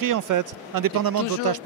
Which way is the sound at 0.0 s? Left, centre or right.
Right.